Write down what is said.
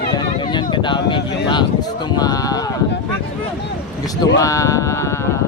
Ganyan kadami yung mga gustong.